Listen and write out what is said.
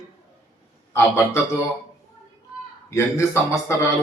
ఆ భర్తతో ఎన్ని సంవత్సరాలు.